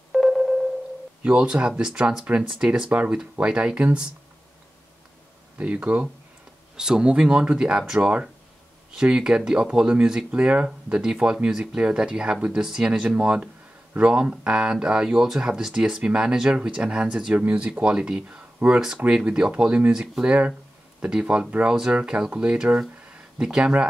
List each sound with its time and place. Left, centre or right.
0.1 s a sound: centre
1.2 s speech: centre
5.6 s speech: centre
18.6 s speech: right